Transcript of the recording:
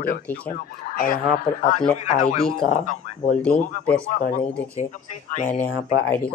ठीक है। और यहाँ पर अपने आईडी का वो लिंक पेस्ट कर देंगे। देखिए मैंने यहाँ पर आईडी।